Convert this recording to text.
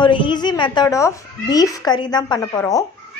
ஒரு easy method of beef கறி தான் பண்ண போகிறோம்.